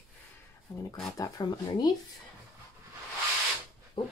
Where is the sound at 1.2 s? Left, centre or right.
Left.